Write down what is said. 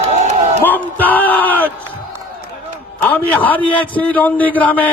মমতাজ, আমি হারিয়েছি নন্দীগ্রামে।